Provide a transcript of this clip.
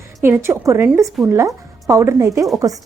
నేను వచ్చి ఒక 2 స్పూన్ల పౌడర్ని అయితే ఒక